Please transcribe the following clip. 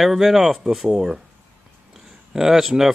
Never been off before. That's enough.